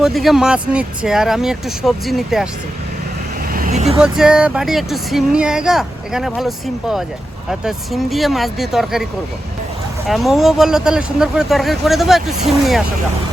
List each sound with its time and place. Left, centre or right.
0.0 s speech: centre
3.5 s vehicle: right
4.0 s speech: centre
10.1 s speech: centre